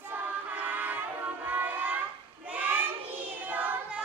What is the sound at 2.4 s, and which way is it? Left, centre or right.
Child singing, centre.